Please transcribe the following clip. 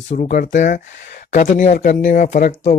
शुरू करते हैं। कथनी और करनी में फ़र्क तो।